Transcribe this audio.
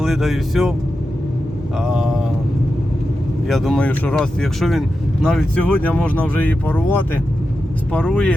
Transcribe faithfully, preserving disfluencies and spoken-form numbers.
Да і все. А, я думаю, що раз, якщо він навіть сьогодні можна вже її парувати, спарує.